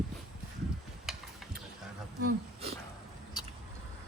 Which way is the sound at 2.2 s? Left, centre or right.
Centre.